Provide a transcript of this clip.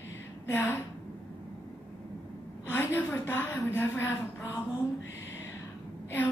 That I never thought I would ever have a problem. And